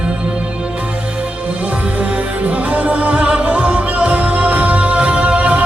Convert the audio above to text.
너를 바라보며.